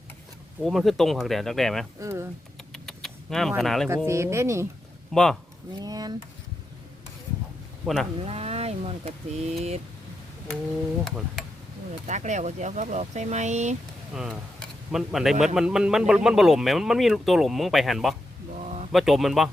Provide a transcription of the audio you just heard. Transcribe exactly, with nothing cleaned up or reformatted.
โอ้มันคือตรงผักแดดดักแด่ไหม เออ งามขนาดเลย เกษตรเด้นี่ บ่ แมน ว่าน่ะ ม่อนลายม่อนเกษตร โอ้มัน เออตักแล้วก็จะเอาฟักหลอกใส่ไหม อ่ามันมันได้เหมือนมันมันมันบ่มันบ่ล่มไหมมันมันมีตัวหล่มมึงไปหันบ่ บ่ บ่จมมันบ่